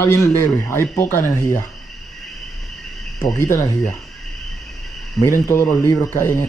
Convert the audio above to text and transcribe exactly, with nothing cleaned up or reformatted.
Bien leve, hay poca energía. Poquita energía. Miren todos los libros que hay en